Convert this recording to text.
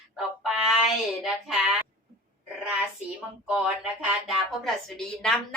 ต่อไปนะคะ ราศีมังกรนะคะ ดาวพระพฤหัสบดีนำ